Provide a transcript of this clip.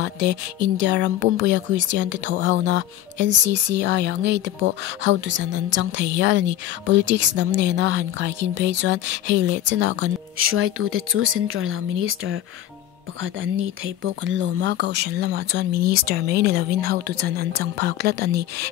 Te India ram pumpuia Kristian te thawh hona NCCI ah ngei te pawh hotu chan an chang thei hial a ni. Politics lam nena han khaikhin phei chuan hei leh chenah kan hruaitute chu Central ah Minister pakhat an nih theih pawh kan lawm a, Kohhran lamah chuan Minister mai ni lovin hotu chan an chang phak tlat a ni.